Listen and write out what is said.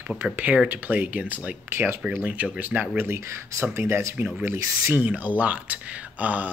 People prepare to play against like Chaos Barrier Link Joker. It's not really something that's, you know, really seen a lot.